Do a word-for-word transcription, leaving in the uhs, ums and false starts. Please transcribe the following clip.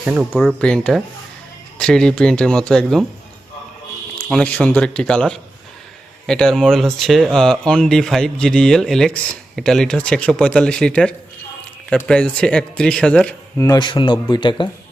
দেখেন উপরের প্রিন্টটা থ্রি ডি প্রিন্টের মতো একদম অনেক সুন্দর একটি কালার। এটার মডেল হচ্ছে one D five G D L L X. এটা লিটার হচ্ছে একশো পঁয়তাল্লিশ লিটার। এটার প্রাইস হচ্ছে একত্রিশ হাজার নয়শো নব্বই টাকা।